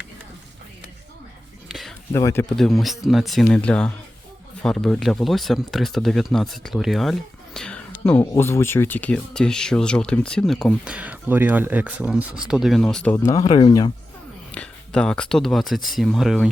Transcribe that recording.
Давайте подивимось на ціни для фарби для волосся. 319 L'Oreal. Ну, озвучую тільки ті, що з жовтим цінником. L'Oreal Excellence 191 гривня. Так, 127 гривень.